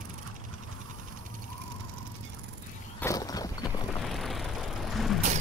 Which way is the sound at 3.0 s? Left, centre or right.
Centre.